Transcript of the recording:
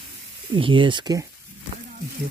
ये इसके ये।